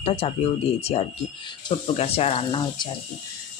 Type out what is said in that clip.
চাপিয়েও দিয়েছি আর কি। ছোট্ট গ্যাসে আর রান্না হচ্ছে আর কি।